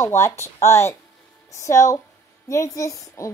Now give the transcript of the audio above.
What? So there's this